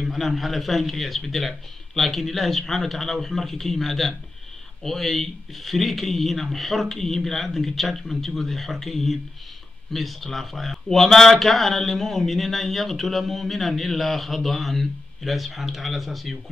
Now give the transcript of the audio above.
Macnaha maxaa la fahamka ayaa isbedelaya, laakiin Ilaahay subxaana wa tacaala wuxuu markay ka yimaadaan oo ay free ka yihiin ama xor ka yihiin biniaadanka, judgmentigooda ay xor ka yihiin, ma iskhilaafayaan. Wamaa kaana limu'minin an yaqtula mu'minan ilaa khada'an. Ilahi subxana wa tacaala saas ayuu ku.